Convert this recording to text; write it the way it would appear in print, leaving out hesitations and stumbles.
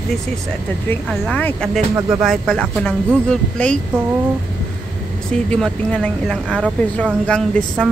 This is the drink I like. And then magbabayad pala ako ng Google Play ko. Kasi dumating na ng ilang araw pero hanggang December.